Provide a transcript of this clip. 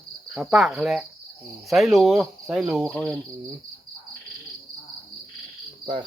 ปลาปากหั่นแหละ ไซโล ไซโลเขาเอิ้น ปลา